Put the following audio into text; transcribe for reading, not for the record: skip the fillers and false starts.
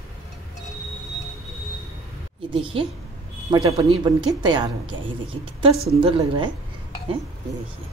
ये देखिए मटर पनीर बनके तैयार हो गया। ये देखिए कितना सुंदर लग रहा है, हैं? ये देखिए।